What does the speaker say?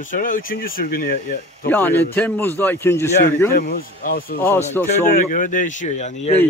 Sonra üçüncü sürgünü topluyoruz. Yani Temmuz'da ikinci yani sürgün. Temmuz, Ağustos, köylere göre değişiyor yani.